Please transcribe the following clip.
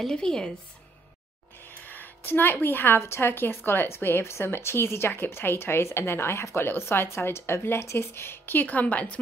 Olivia's. Tonight we have turkey escalops with some cheesy jacket potatoes, and then I have got a little side salad of lettuce, cucumber and